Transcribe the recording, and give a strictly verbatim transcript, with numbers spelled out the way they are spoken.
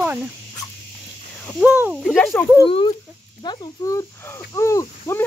Whoa! Is that some food? Is that some food? Ooh, let me.